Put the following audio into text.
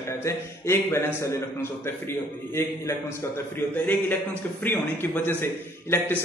Attach है, एक valence shell electrons होता है फ्री, एक इलेक्ट्रॉन्स का होता है फ्री होता है। एक इलेक्ट्रॉन्स के फ्री होने की वजह से इलेक्ट्रिसिटी।